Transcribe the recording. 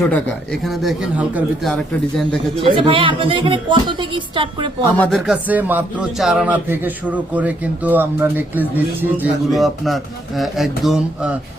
টাকা। এখানে দেখেন হালকার ভিতরে আরেকটা ডিজাইন দেখাচ্ছি। আচ্ছা ভাইয়া, আপনাদের এখানে কত থেকে স্টার্ট করে পাওয়া যাবে? আমাদের কাছে মাত্র 4 আনা থেকে শুরু করে কিন্তু আমরা নেকলেস দিচ্ছি, যেগুলো আপনার একদম।